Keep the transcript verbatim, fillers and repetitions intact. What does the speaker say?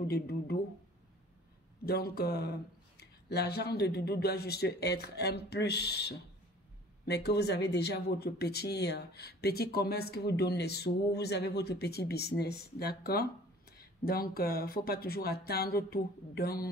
De doudou. Donc, euh, l'argent de doudou doit juste être un plus. Mais que vous avez déjà votre petit, euh, petit commerce qui vous donne les sous, vous avez votre petit business, d'accord? Donc, il ne faut pas toujours attendre tout d'un.